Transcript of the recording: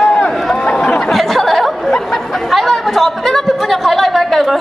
괜찮아요? 가위바위보 저 앞에 맨 앞에 분이랑 가위바위보 할까요, 그럼?